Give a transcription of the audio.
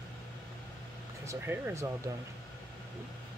Because her hair is all done.